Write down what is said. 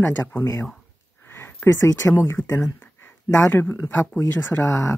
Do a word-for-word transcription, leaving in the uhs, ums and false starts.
작품이에요. 그래서 이 제목이 그때는 나를 밟고 일어서라.